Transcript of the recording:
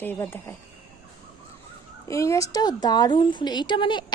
এবার দেখায়, এই গাছটাও দারুণ ফুল। এইটা মানে।